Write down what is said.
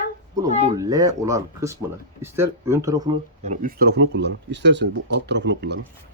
Bunun bu L olan kısmını ister ön tarafını, yani üst tarafını kullanın, isterseniz bu alt tarafını kullanın.